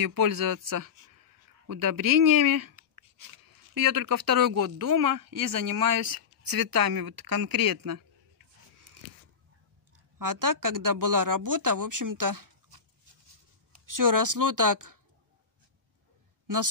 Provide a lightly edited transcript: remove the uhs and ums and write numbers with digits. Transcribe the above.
Пользоваться удобрениями. Я только второй год дома и занимаюсь цветами вот конкретно. А так, когда была работа, в общем-то, все росло так на